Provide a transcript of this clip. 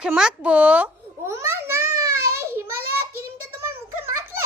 মাখবো। ও মা না, এই হিমালয়া ক্রিমটা তোমার মুখে মাখলে।